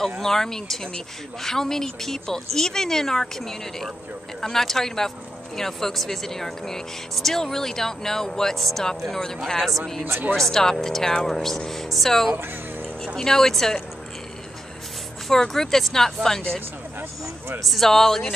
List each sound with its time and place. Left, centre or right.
0.2 s speech: centre
10.3 s speech: centre
15.2 s speech: centre
17.6 s speech: centre